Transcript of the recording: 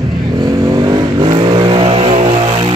(no speech)